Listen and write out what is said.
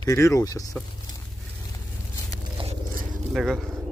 데리러 오셨어. 내가.